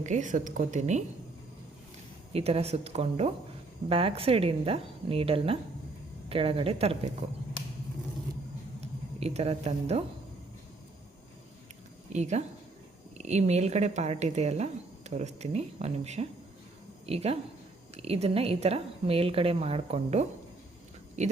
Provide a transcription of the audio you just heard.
ಸುತ್ಕೋತೀನಿ. ಈ ಥರ ಸುತ್ತಕೊಂಡು ಬ್ಯಾಕ್ ಸೈಡಿಂದ ನೀಡಲ್ನ ಕೆಳಗಡೆ ತರಬೇಕು. ಈ ಥರ ತಂದು ಈಗ ಈ ಮೇಲ್ಗಡೆ ಪಾರ್ಟ್ ಇದೆಯಲ್ಲ, ತೋರಿಸ್ತೀನಿ ಒಂದು ನಿಮಿಷ. ಈಗ ಇದನ್ನು ಈ ಥರ ಮೇಲ್ಗಡೆ ಮಾಡಿಕೊಂಡು.